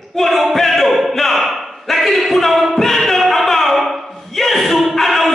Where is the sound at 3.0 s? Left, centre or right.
Centre.